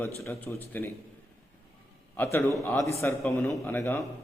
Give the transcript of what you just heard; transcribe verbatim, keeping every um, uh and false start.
వచ్చుట చూచితిని. అతడు ఆది సర్పమును, అనగా.